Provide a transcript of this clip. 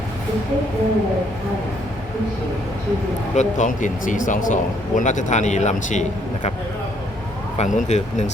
The State Railway of Thailand appreciates that you รถท้องถิ่น 422อุบลราชธานีลำชีนะครับ ฝั่งนู้นคือ